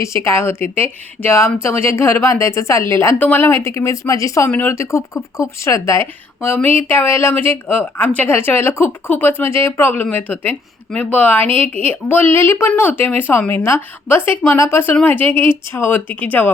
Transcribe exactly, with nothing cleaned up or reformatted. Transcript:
विषय काय होते ते, जेव्हा आमचं म्हणजे घर बांधायचं चाललेलं आणि तुम्हाला माहिती आहे की मी माझी स्वामींवरती खूप खूप खूप श्रद्धा आहे. मग मी त्यावेळेला म्हणजे अ, आमच्या घरच्या वेळेला खूप खूपच म्हणजे प्रॉब्लेम येत होते. मी ब आणि एक इ- बोललेली पण नव्हते मी स्वामींना, बस एक मनापासून माझी एक इच्छा होती की जेव्हा.